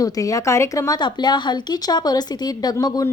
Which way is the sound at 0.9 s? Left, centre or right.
Left.